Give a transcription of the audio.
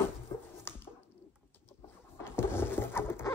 (no speech)